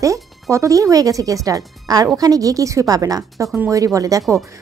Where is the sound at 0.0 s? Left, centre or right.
Right.